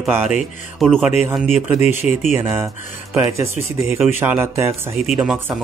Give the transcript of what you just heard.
පාරේ ඔලුකඩේ හන්දිය ප්‍රදේශයේ තියෙන පර්චස් 22ක විශාලත්වයක් සහිත ඉඩමක් සමග.